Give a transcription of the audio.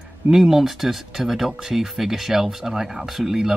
New monsters to the Doctor Who figure shelves, and I absolutely love